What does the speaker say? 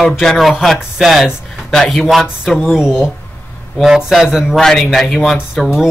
General Hux says that he wants to rule. Well, it says in writing that he wants to rule.